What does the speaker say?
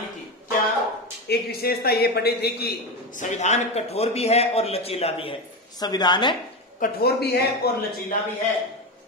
की क्या एक विशेषता ये पढ़ी थी कि संविधान कठोर भी है और लचीला भी है। संविधान कठोर भी है और लचीला भी है।